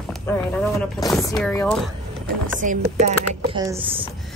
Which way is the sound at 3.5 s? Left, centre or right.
Centre.